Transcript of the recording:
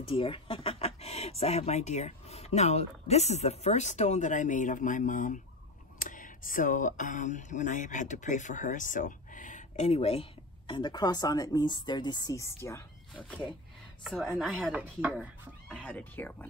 Deer. So I have my deer. Now, this is the first stone that I made of my mom. So when I had to pray for her. So anyway, and the cross on it means they're deceased, yeah. Okay. So, and I had it here. I had it here when